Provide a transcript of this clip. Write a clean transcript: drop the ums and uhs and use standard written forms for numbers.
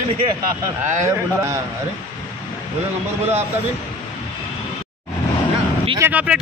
अरे बोला, नंबर बोलो आपका भी। पीछे का।